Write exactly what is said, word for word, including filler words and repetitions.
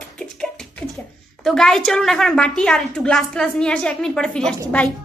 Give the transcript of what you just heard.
তো গাইস চলুন এখন বাটি আর একটু গ্লাস গ্লাস নিয়ে আসি, এক মিনিট পরে ফিরে আসছি, বাই।